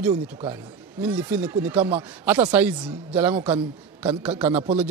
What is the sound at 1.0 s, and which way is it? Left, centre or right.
Speech, centre.